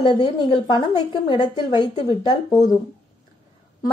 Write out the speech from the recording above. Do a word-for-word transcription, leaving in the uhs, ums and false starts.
அல்லது நீங்கள் பணம் வைக்கும் இடத்தில் வைத்து விட்டால் போதும்.